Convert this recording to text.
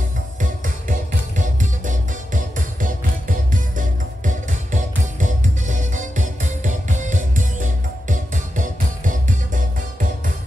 (no speech)